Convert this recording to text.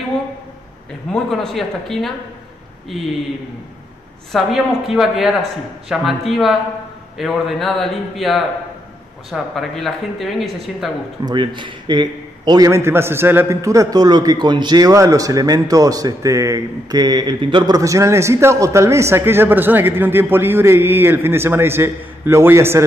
Es muy conocida esta esquina y sabíamos que iba a quedar así, llamativa, ordenada, limpia, o sea, para que la gente venga y se sienta a gusto. Muy bien. Obviamente, más allá de la pintura, todo lo que conlleva los elementos que el pintor profesional necesita, o tal vez aquella persona que tiene un tiempo libre y el fin de semana dice, lo voy a hacer.